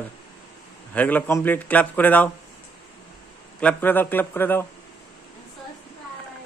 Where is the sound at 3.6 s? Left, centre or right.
Centre.